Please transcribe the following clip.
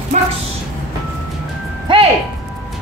Max! Hey!